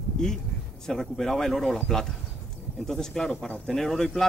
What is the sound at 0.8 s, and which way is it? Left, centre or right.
Speech, centre.